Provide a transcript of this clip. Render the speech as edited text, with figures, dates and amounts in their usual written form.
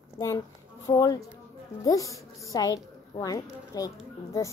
Then fold this side one like this.